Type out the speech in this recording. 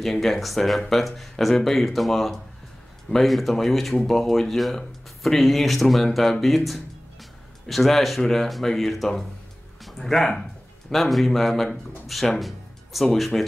Ilyen gangster rappet, ezért beírtam a YouTube-ba, hogy free instrumental beat, és az elsőre megírtam. Igen? Nem rímel meg semmi. Szóismétlés.